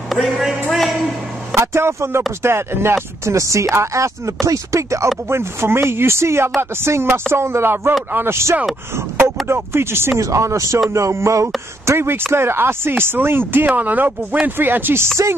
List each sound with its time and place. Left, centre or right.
0.1 s a sound: centre
1.5 s speech: right
5.3 s speech: right
10.2 s speech: right
15.2 s speech: right